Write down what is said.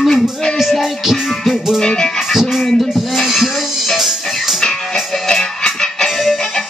The words that keep the world turned and planted.